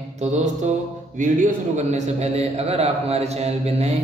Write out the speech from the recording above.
तो दोस्तों, वीडियो शुरू करने से पहले अगर आप हमारे चैनल पर नए